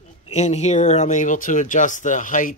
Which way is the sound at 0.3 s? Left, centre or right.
Left.